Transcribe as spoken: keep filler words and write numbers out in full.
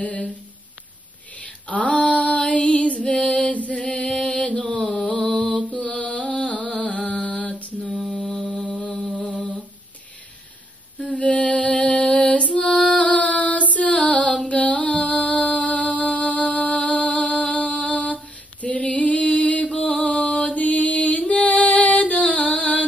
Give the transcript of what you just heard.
A izvezeno platno. Vezla sam ga tri godine.